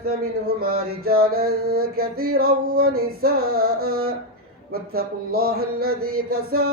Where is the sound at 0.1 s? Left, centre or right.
Right.